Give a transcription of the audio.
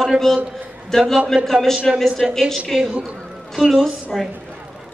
Honorable Development Commissioner Mr. H.K. Kulu, sorry.